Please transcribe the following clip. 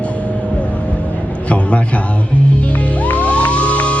ขอบคุณมากครับ